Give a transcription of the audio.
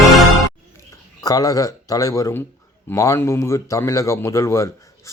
கழக தலைவரும் மாண்புமிகு தமிழக முதல்வர்.